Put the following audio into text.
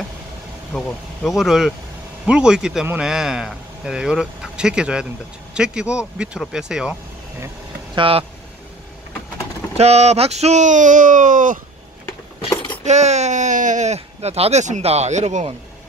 요거를 물고 있기 때문에 요를 딱 제껴줘야 됩니다. 제끼고 밑으로 빼세요. 예. 자, 박수! 예, 다 됐습니다, 여러분.